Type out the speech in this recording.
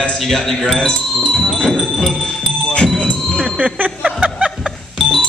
You got any grass?